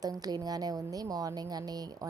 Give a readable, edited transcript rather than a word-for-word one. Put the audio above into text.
మొత్తం క్లీన్గానే ఉంది. మార్నింగ్ అన్ని.